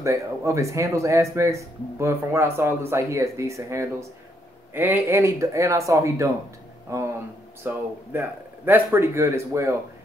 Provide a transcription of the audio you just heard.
Of his handles aspects, but from what I saw, it looks like he has decent handles, and I saw he dunked. So that's pretty good as well.